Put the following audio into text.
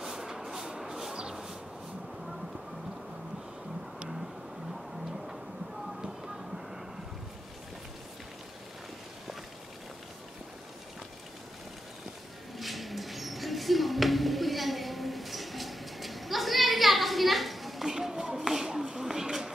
Kelasnya ada di atas, Dina.